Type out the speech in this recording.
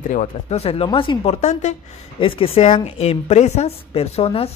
Entre otras. Entonces, lo más importante es que sean empresas, personas.